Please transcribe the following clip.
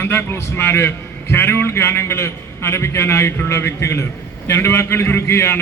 സാന്താക്ലോസ്മാര്, Carol ഗാനങ്ങൾ ആലപിക്കാനായിട്ടുള്ള വ്യക്തികൾ. രണ്ട് വാക്കുകൾ ചുരുക്കുകയാണ്.